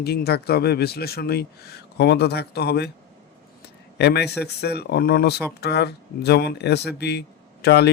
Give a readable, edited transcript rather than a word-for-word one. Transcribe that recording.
থাকতে হবে, বিশ্লেষণী ক্ষমতা থাকতে হবে। এমএস এক্সেল, অন্যান্য সফটওয়্যার যেমন এসএপি, টালি।